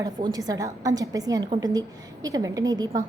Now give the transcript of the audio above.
Phone చేశాడా అని చెప్పేసి అనుకుంటుంది. ఇక వెంటనే దీప.